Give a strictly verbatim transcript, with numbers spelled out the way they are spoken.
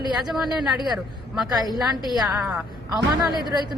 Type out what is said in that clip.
యాజమాన్యాన్ని అడిగారు, మాకు ఇలాంటి ఆ, అవమానాలు ఎదురవుతున్నాయి.